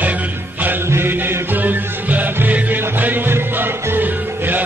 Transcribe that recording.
خليني فوق شبابيك الحلو الطرطور. يا.